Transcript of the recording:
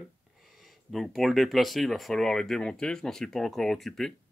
Donc pour le déplacer, il va falloir les démonter. Je m'en suis pas encore occupé.